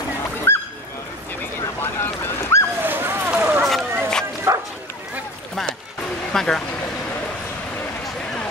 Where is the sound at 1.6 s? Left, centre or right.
Left.